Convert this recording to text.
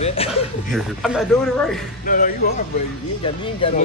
I'm not doing it right. No, you are, but you ain't got no.